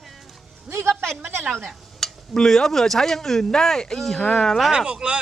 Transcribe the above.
นี่ก็เป็นมั้ยเนี่ยเราเนี่ย เหลือเผื่อใช้อย่างอื่นได้ ไอ้ห่าลาก ให้หมกเลย